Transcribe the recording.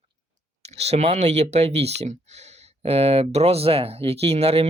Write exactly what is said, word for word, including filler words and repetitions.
Shimano E P вісім. Е, Брозе, який на ремні.